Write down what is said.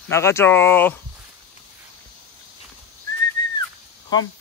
나가죠. Come.